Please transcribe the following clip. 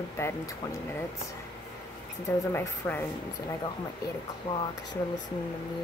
Bed in 20 minutes. Since I was at my friend's and I got home at 8 o'clock, I started listening to music.